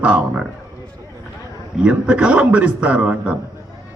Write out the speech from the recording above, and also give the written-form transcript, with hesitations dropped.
ఉన్నాడు. ఎంతకాలం భరిస్తారు అంటాను.